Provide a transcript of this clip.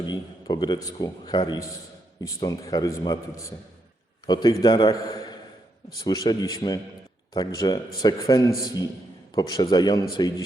Po grecku charis i stąd charyzmatycy. O tych darach słyszeliśmy także w sekwencji poprzedzającej.